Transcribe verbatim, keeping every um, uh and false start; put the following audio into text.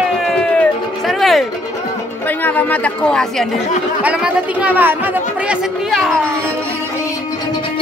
Sarwe. Pengawa mata koas ya nih. Kalau mata tinggal mata pria setia.